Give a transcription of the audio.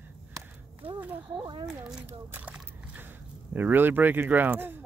This is the whole area we broke. You're really breaking ground.